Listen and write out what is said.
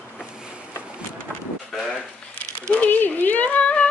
Bag. Yeah.